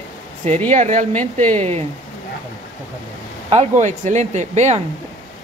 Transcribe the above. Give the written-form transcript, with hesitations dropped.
Sería realmente algo excelente. Vean.